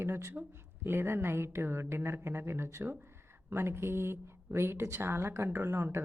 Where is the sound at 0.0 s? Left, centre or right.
Right.